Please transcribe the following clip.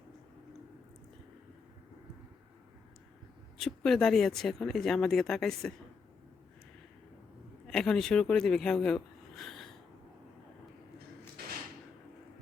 চুপ করে দাঁড়িয়ে আছে এখন, এই যে আমার দিকে তাকাইছে, এখনই শুরু করে দিবে ঘেউ ঘেউ।